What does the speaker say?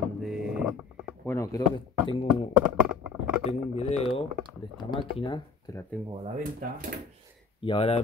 Bueno, creo que tengo un video de esta máquina que la tengo a la venta y ahora.